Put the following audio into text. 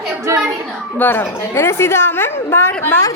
બરાબર, એને સીધા આમ એમ બહાર બહાર.